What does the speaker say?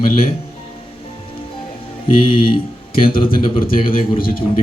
MLA ഈ കേന്ദ്രത്തിന്റെ പ്രത്യേകതയെക്കുറിച്ച് ചൂണ്ടി.